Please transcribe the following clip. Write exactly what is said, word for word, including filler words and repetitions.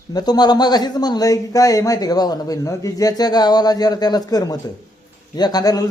मी तुम्हाला मगाशीच म्हणलंय की काय आहे माहिती आहे का बाबांना बहिणीनं, की ज्याच्या गावाला ज्याला त्यालाच करमत. एखाद्याला.